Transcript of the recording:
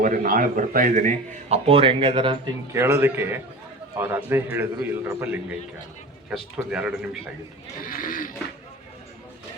ಅವ್ರು ನಾಳೆ ಬರ್ತಾ ಇದ್ದೀನಿ, ಅಪ್ಪ ಅವ್ರು ಹೆಂಗಿದಾರ ಅಂತ ಹಿಂಗೆ ಕೇಳೋದಕ್ಕೆ ಅವ್ರು ಅದನ್ನೇ ಹೇಳಿದ್ರು, ಇಲ್ಲರಪ್ಪ ಲಿಂಗೈಕ್ಯ. ಎಷ್ಟು ಒಂದು 2 ನಿಮಿಷ ಆಗಿತ್ತು.